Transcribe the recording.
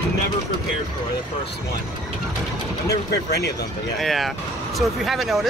Never prepared for the first one. I've never prepared for any of them, but yeah. Yeah. So if you haven't noticed,